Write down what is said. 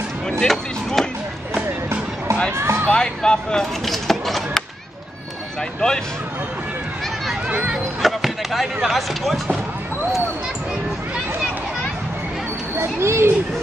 Und nimmt sich nun als Zweitwaffe sein Dolch. Immer für eine kleine Überraschung gut.